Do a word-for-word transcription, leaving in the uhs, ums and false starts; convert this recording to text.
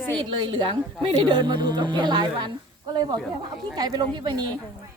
ซีดเลยเหลือง ไม่ได้เดินมาดูกับแกหลายวัน ก็เลยบอกแกว่าเอาขี้ไก่ไปลงที่ไปนี